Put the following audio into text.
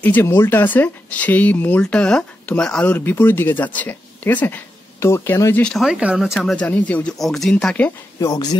এই যে মূলটা আছে সেই মূলটা তোমার আলোর বিপরীত দিকে যাচ্ছে, ঠিক আছে। তো কেন এই জিনিসটা হয়? কারণ হচ্ছে আমরা জানি যে ওই যে অক্সিন থাকে, এই অক্সিন।